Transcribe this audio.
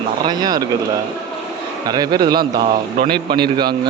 நிறையா இருக்குது. இதில் நிறைய பேர் இதெல்லாம் டொனேட் பண்ணியிருக்காங்க.